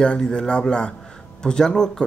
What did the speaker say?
Y del habla, pues ya no.